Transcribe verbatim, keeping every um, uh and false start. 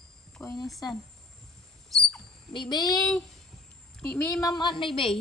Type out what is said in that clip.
គួយនេះសិន។ ប៊ីប៊ីប៊ីប៊ីមកអត់ប៊ីប៊ី។